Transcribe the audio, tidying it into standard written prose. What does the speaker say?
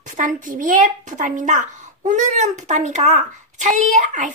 부담TV의 부담이다. 오늘은 부담이가 찰리.